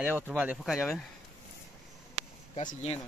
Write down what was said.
Allá otro balde focal, ya ven. Casi lleno.